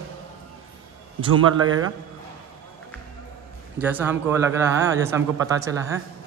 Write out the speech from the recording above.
झूमर लगेगा, जैसा हमको लग रहा है और जैसा हमको पता चला है।